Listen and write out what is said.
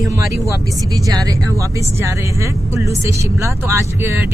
हमारी वापस जा रहे हैं कुल्लू से शिमला। तो आज के।